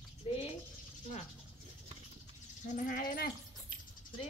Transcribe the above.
Đi. Mà. Này, 12 đây này. Đi.